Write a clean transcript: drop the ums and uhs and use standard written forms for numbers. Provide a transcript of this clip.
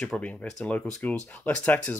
Should probably invest in local schools. Less taxes.